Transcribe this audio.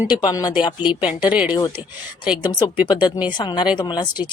टिपांमध्ये आपली pant ready होते. तर एकदम सोपी पद्धत मी सांगणार आहे तुम्हाला स्टिच.